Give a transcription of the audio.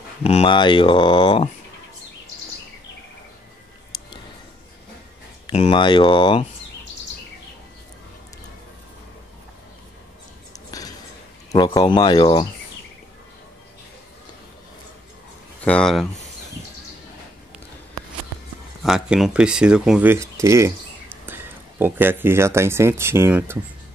Maior, maior, colocar o maior. Cara, aqui não precisa converter, porque aqui já tá em centímetro.